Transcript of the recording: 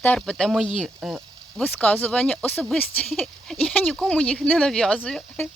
Терпите мої висказування особисті, я нікому їх не нав'язую.